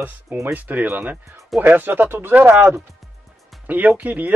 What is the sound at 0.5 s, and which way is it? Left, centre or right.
Speech, right.